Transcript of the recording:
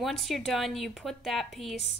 Once you're done, you put that piece